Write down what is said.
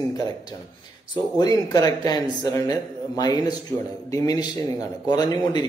Incorrect ആണ്. So ഒരു incorrect ആൻസറിന് -2 ആണ്, ഡിമിനിഷിങ് ആണ്, കുറഞ്ഞുകൊണ്ടിരിക്കും.